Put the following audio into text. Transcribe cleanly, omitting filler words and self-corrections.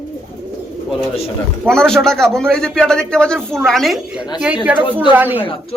1500 টাকা। 1500 টাকা। বন্ধুরা, এই যে পেয়ারটা দেখতে পাচ্ছেন ফুল রানিং, এই পেয়ারটা ফুল রানিং।